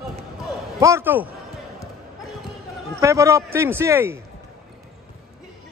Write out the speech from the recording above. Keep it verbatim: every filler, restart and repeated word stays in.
four two. In favor of Team C A.